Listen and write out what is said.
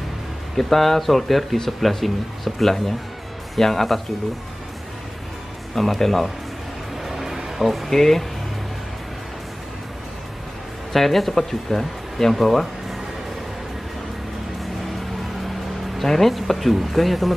Kita solder di sebelah sini, sebelahnya, yang atas dulu, Amathenol. Oke, cairnya cepat juga. Yang bawah cairnya cepat juga ya teman.